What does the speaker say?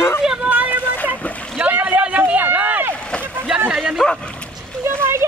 या या या या या रे या या या।